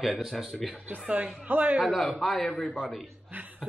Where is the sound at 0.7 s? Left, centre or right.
Right.